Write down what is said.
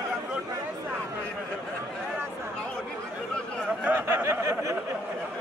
Àwọn ò ní introduction.